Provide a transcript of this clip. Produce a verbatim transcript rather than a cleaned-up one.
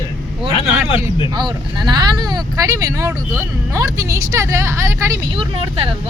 Vote ನಾನು- ನಾನು ಮಾಡ್ತೀವಿ. ಮಾಡ್ತಿದ್ದೇನೆ. ಅವರು ನಾನು ಕಡಿಮೆ ನೋಡುದು, ನೋಡ್ತೀನಿ ಇಷ್ಟ ಆದ್ರೆ, ಆದ್ರೆ ಕಡಿಮೆ. ಇವ್ರು ನೋಡ್ತಾರಲ್ವಾ.